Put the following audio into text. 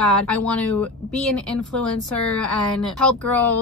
I want to be an influencer and help girls.